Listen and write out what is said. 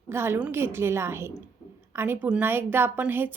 घालून घेतलेला आहे आणि पुन्हा एकदा आपण हे.